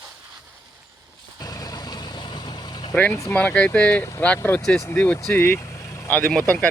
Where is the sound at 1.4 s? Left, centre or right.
Left.